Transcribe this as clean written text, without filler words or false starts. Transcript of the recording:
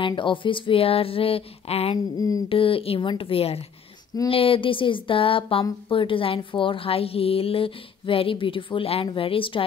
And office wear and event wear. This is the pump design for high heel, very beautiful and very stylish.